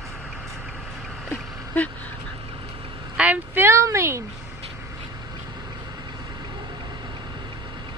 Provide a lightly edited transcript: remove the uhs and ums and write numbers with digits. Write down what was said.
I'm filming.